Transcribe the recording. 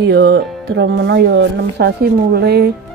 Yo tremono yo 6 sasi mulih.